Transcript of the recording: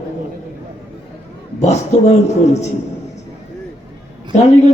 বাস্তবায়ন করেছি। কালীগঞ্জ।